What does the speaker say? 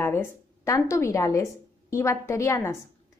Tanto virales y bacterianas.